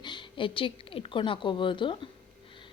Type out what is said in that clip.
ಹೆಚ್ಚಿ ಇಟ್ಕೊಂಡು ಹಾಕೋಬೋದು.